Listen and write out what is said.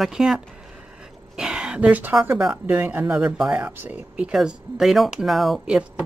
I can't, there's talk about doing another biopsy because they don't know if the